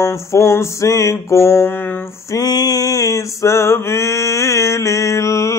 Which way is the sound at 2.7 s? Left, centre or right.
Left.